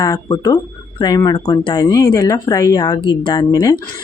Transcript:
ಹಾಕ್ಬಿಟ್ಟು ಫ್ರೈ ಮಾಡ್ಕೊತಾ ಇದ್ದೀನಿ. ಇದೆಲ್ಲ ಫ್ರೈ ಆಗಿದ್ದಾದಮೇಲೆ.